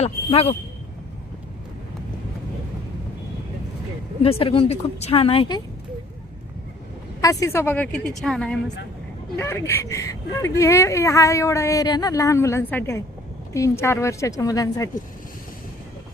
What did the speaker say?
चला भागो. घसरगुंडी खूप छान आहे. हा सिसो बघा किती छान आहे, मस्त. गार्गी गार्गी, हा एवढा एरिया ना लहान मुलांसाठी आहे, 3-4 वर्षाच्या मुलांसाठी.